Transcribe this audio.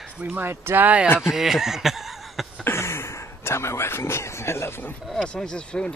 We might die up here. Tell my wife and kids I love them. Oh, something just flew into